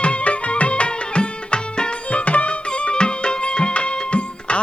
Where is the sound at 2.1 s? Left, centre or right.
Left.